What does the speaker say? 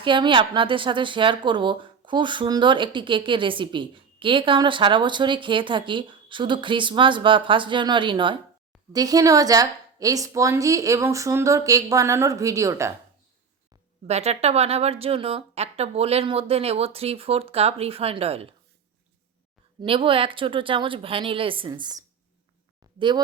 আজকে আমি আপনাদের সাথে শেয়ার করব খুব সুন্দর একটি কেকের রেসিপি। কেক আমরা সারা বছরই খেয়ে থাকি, শুধু ক্রিসমাস বা 1 জানুয়ারি নয়। দেখে নেওয়া যাক এই স্পঞ্জি এবং সুন্দর কেক বানানোর ভিডিওটা। ব্যাটারটা বানাবার জন্য একটা বোলের মধ্যে নেব 3/4 cup refined oil, নেব 1 ছোটো চামচ ভ্যানিলা এসেন্স, দেব।